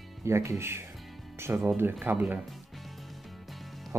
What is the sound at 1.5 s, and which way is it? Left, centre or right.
Speech, right.